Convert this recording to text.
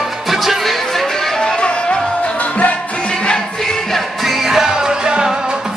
Put your hands in the air. Come on. Dirty, dirty, dirty, low, low.